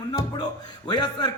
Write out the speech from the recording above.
ఉన్నప్పుడు వైఎస్ఆర్.